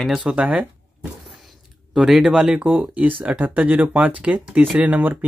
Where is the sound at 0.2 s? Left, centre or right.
Right.